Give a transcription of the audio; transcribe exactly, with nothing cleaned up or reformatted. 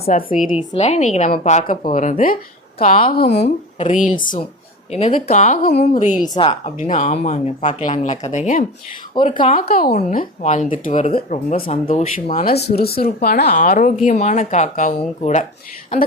Sir சீரீஸில் இன்றைக்கி நம்ம பார்க்க போகிறது காகமும் ரீல்ஸும். என்னது காகமும் ரீல்ஸா அப்படின்னு? ஆமாங்க, பார்க்கலாங்களா கதையை? ஒரு காக்கா ஒன்று வாழ்ந்துட்டு வருது. ரொம்ப சந்தோஷமான, சுறுசுறுப்பான, ஆரோக்கியமான காக்காவும் கூட. அந்த.